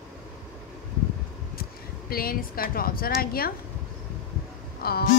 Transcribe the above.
Plane इसका trouser आ गया। और।